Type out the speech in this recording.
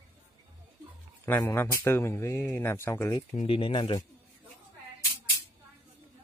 Hôm nay mùng 5 tháng 4 mình mới làm xong clip đi lấy lan rừng.